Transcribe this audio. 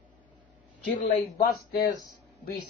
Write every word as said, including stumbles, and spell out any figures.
Shirley Vázquez.